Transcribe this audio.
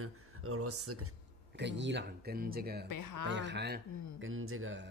俄罗斯、跟伊朗、跟这个北韩，跟这个。